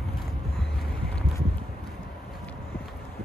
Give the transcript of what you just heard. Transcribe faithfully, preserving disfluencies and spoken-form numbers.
(no speech)